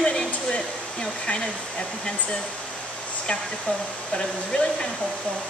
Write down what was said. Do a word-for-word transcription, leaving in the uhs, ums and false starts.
Went into it, you know, kind of apprehensive, skeptical, but I was really kind of hopeful.